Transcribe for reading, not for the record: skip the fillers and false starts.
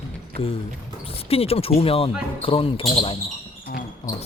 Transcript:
그 스핀이 좀 좋으면 그런 경우가 많이 나와. 어.